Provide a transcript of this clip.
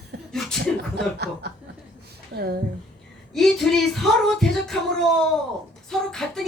육체는 거덜고. 이 둘이 서로 대적함으로 서로 갈등이.